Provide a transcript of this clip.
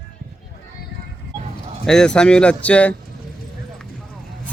এই যে সামিউল হচ্ছে।